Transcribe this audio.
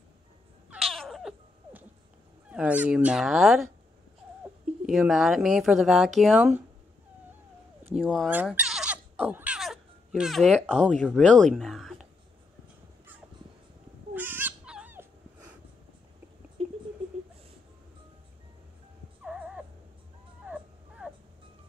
Are you mad? You mad at me for the vacuum? You are? Oh, you're really mad.